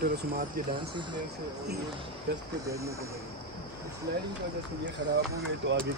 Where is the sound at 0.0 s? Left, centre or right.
Right.